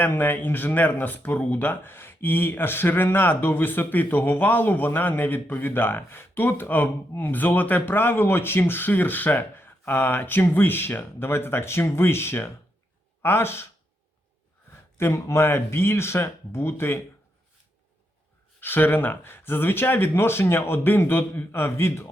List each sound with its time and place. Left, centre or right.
0.0 s speech: left
14.9 s speech: left
18.6 s speech: left